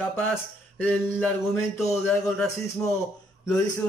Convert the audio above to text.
Capaz el argumento de algo el racismo lo dice.